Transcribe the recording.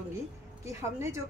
कि हमने जो।